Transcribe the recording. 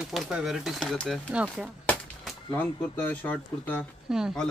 4-5 variety ಸಿಗುತ್ತೆ. Long kurta, short kurta. All.